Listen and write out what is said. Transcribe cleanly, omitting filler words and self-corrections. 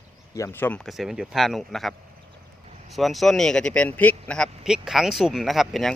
เยี่ยมชมเกษตรวันหยุดท่านุนะครับ ส่วนโซนนี้ก็จะเป็นพริกนะครับพริกขังสุ่มนะครับเป็นหยัง